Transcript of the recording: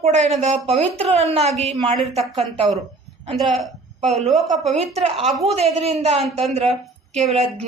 ಕೂಡ ಏನದ ಪವಿತ್ರರನ್ನಾಗಿ ಮಾಡಿರ್ತಕ್ಕಂಥವ್ರು. ಅಂದ್ರೆ ಲೋಕ ಪವಿತ್ರ ಆಗುವುದು ಎದರಿಂದ ಅಂತಂದ್ರೆ ಕೇವಲ.